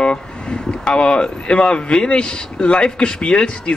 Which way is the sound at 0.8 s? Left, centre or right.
Left.